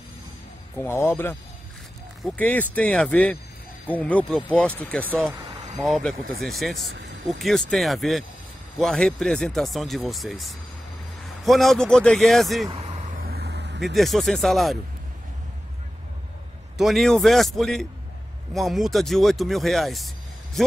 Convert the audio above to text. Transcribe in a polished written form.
Com a obra. O que isso tem a ver com o meu propósito, que é só uma obra contra as enchentes? O que isso tem a ver com a representação de vocês? Ronaldo Godeghese me deixou sem salário. Toninho Vespoli, uma multa de R$ 8.000.